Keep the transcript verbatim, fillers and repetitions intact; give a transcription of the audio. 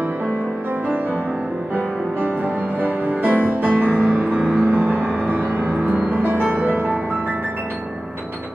(no speech)